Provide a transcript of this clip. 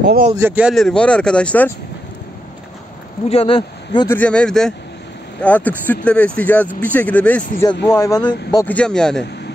Hava alacak yerleri var arkadaşlar. Bu canı götüreceğim evde. Artık sütle besleyeceğiz. Bir şekilde besleyeceğiz bu hayvanı. Bakacağım yani.